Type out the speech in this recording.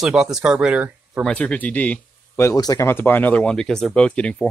I bought this carburetor for my 350D, but it looks like I'm going to have to buy another one because they're both getting